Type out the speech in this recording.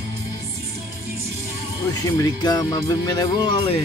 Už jim říkám, aby mi nevolali.